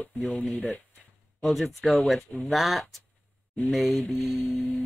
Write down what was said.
You'll need it. I'll just go with that. Maybe.